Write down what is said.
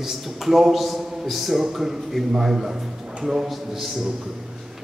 Is to close a circle in my life, to close the circle.